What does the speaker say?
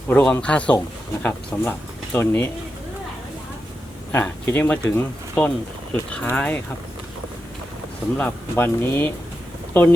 รวมค่าส่งนะครับสำหรับต้นนี้ ทีนี้มาถึงต้นสุดท้ายครับ สำหรับวันนี้ ต้น